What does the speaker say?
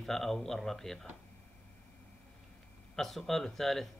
أو الرقيقة. السؤال الثالث.